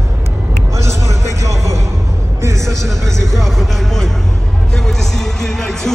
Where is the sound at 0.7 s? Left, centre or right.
Right.